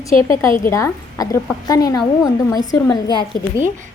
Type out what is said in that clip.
ಚೇಪೆಕಾಯಿ ಗಿಡ, ಅದ್ರ ಪಕ್ಕನೇ ನಾವು ಒಂದು ಮೈಸೂರು ಮಲ್ಲಿಗೆ ಹಾಕಿದ್ದೀವಿ.